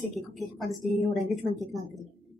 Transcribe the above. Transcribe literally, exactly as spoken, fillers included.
Cake, okay, father's டேயோட engagement கேக்லாம் இருக்குது.